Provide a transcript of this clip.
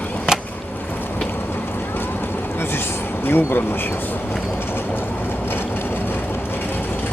Ну, здесь не убрано сейчас.